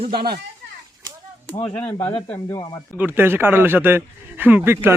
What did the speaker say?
দানা। ঘুরতে এসে কাঁঠালের সাথে বিগ।